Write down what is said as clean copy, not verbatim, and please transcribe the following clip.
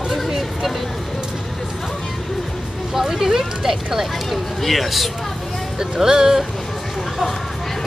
What are we doing? Debt collecting. Yes. Da-da.